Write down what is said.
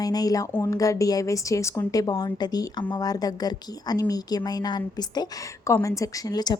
అయినా ఇలా ఓన్గా డిఐవైస్ చేసుకుంటే బాగుంటుంది అమ్మవారి దగ్గరికి అని మీకేమైనా అనిపిస్తే కామెంట్ సెక్షన్లో.